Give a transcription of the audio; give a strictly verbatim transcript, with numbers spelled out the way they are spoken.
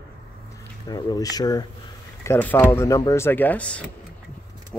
Not really sure. Gotta follow the numbers, I guess.